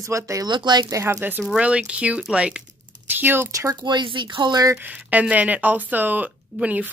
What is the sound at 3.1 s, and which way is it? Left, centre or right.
Speech, right.